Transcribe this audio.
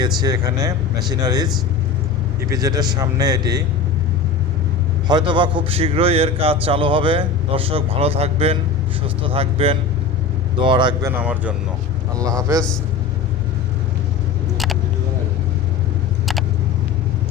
গিয়েছে এখানে মেশিনারিজ ইপিজেডের সামনে এটি হয়তোবা খুব শীঘ্রই এর কাজ চালু হবে। দর্শক ভালো থাকবেন, সুস্থ থাকবেন, দোয়া রাখবেন আমার জন্য। আল্লাহ হাফেজ।